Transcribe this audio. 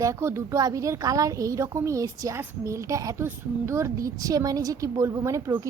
দেখো দুটো আবিরের কালার এই রকমই এসছে, আর স্মেলটা এত সুন্দর দিচ্ছে, মানে যে কি বলবো, মানে প্রকৃতি।